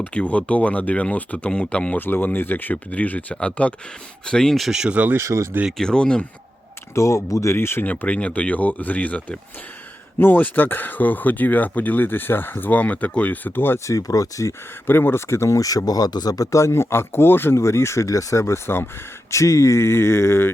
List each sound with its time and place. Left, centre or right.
0.0 s speech: left
2.0 s speech: left; by 4.5 s centre
4.5 s speech: centre
4.9 s speech: right
5.1 s speech: right
5.7 s speech: centre
6.9 s speech: left
7.5 s speech: left
7.9 s speech: left
10.2 s speech: left
13.7 s speech: left
14.8 s speech: left
19.3 s speech: left